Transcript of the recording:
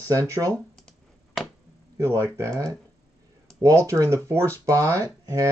Central. You'll like that. Walter in the 4 spot.